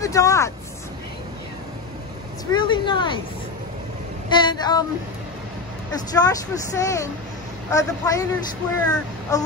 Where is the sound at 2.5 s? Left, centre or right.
Centre.